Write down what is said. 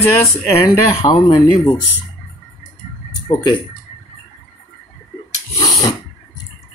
And how many books? Okay.